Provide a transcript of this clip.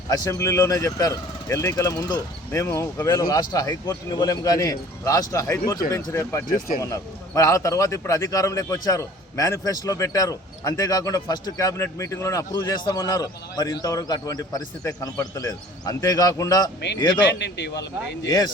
అసెంబ్లీలోనే చెప్పారు ఎన్నికల ముందు, మేము ఒకవేళ రాష్ట్ర హైకోర్టుని ఇవ్వలేము కానీ రాష్ట్ర high court bench ఏర్పాటు చేస్తామన్నారు. మరి ఆ తర్వాత ఇప్పుడు అధికారంలోకి వచ్చారు, మేనిఫెస్టోలో పెట్టారు. అంతేకాకుండా ఫస్ట్ క్యాబినెట్ మీటింగ్లోనే అప్రూవ్ చేస్తామన్నారు. మరి ఇంతవరకు అటువంటి పరిస్థితే కనపడతలేదు. అంతేకాకుండా ఏదో ఎస్.